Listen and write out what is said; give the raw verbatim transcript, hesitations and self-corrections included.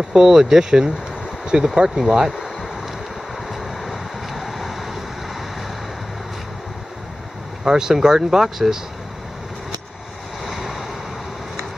Full addition to the parking lot are some garden boxes.